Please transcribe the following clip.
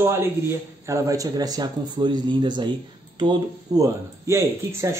Só alegria, ela vai te agraciar com flores lindas aí todo o ano. E aí, o que que você achou?